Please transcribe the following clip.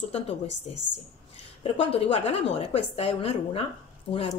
Soltanto voi stessi. Per quanto riguarda l'amore, questa è una runa.